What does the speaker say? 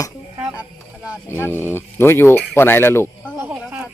ครับตลอด อืมหนูอยู่ปไหนแล้วลูก ป.6ครับ